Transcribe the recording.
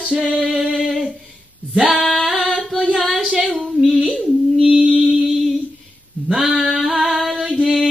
Zapojaše umilini, malo.